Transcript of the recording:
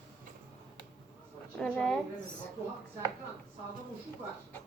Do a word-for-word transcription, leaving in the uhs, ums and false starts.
Evet. Batuhan, Serkan sağda boşluk var.